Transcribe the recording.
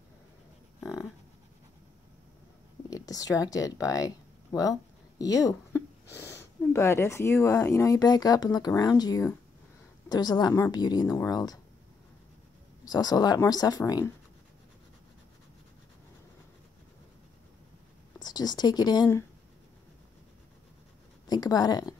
You get distracted by, well, you. But if you back up and look around you, there's a lot more beauty in the world. There's also a lot more suffering. So just take it in. Think about it.